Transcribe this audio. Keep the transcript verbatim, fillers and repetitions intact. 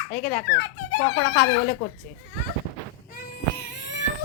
একে দেখো, পকোড়া খাবে বলে করছে।